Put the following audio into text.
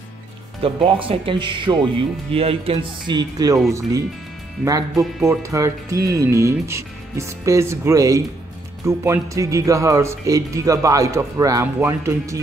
The box I can show you here, you can see closely. MacBook Pro 13 inch, space gray, 2.3 gigahertz, 8 gigabyte of RAM, 128